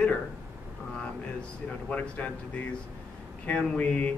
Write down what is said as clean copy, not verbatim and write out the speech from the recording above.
Is, to what extent do these, can we